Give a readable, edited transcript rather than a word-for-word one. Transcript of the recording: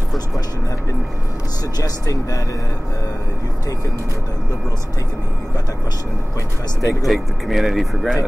First question, have been suggesting that you've taken, or the Liberals have taken, you got that question in the point press. Take the community for granted.